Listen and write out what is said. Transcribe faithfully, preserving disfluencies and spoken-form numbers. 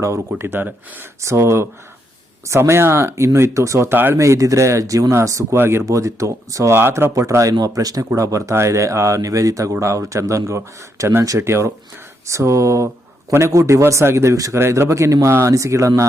ಅವರು ಕೊಟ್ಟಿದ್ದಾರೆ. ಸೊ ಸಮಯ ಇನ್ನೂ ಇತ್ತು. ಸೊ ತಾಳ್ಮೆ ಇದ್ದಿದ್ರೆ ಜೀವನ ಸುಖವಾಗಿರ್ಬೋದಿತ್ತು. ಸೊ ಆ ಥರ ಪಟ್ರ ಎನ್ನುವ ಪ್ರಶ್ನೆ ಕೂಡ ಬರ್ತಾ ಇದೆ ಆ ನಿವೇದಿತಾ ಗೌಡ ಅವರು, ಚಂದನ್ ಗೌ ಚಂದನ್ ಶೆಟ್ಟಿ ಅವರು. ಸೊ ಕೊನೆಗೂ ಡಿವೋರ್ಸ್ ಆಗಿದೆ ವೀಕ್ಷಕರೇ. ಇದರ ಬಗ್ಗೆ ನಿಮ್ಮ ಅನಿಸಿಕೆಗಳನ್ನು.